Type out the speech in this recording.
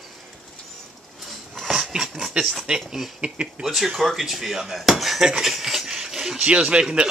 This thing. What's your corkage fee on that? Gio's making the